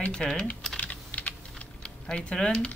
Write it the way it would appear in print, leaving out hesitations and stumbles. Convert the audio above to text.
Title은.